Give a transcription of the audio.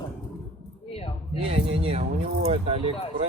Не-не-не, у него это Алиэкспресс.